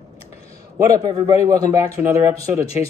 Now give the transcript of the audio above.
What up, everybody? Welcome back to another episode of Chase.